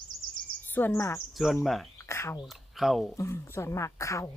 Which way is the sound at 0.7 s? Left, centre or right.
Left.